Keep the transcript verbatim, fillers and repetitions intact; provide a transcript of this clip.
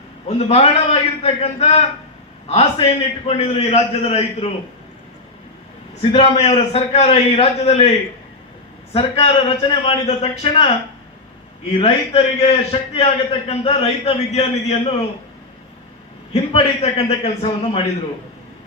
ಒಂದು ಬಹಳವಾಗಿರ್ತಕ್ಕಂಥ ಆಸೆಯನ್ನು ಇಟ್ಟುಕೊಂಡಿದ್ರು ಈ ರಾಜ್ಯದ ರೈತರು. ಸಿದ್ದರಾಮಯ್ಯ ಅವರ ಸರ್ಕಾರ ಈ ರಾಜ್ಯದಲ್ಲಿ ಸರ್ಕಾರ ರಚನೆ ಮಾಡಿದ ತಕ್ಷಣ ಈ ರೈತರಿಗೆ ಶಕ್ತಿಯಾಗತಕ್ಕಂಥ ರೈತ ವಿದ್ಯಾನಿಧಿಯನ್ನು ಹಿಂಪಡೀತಕ್ಕಂಥ ಕೆಲಸವನ್ನು ಮಾಡಿದ್ರು.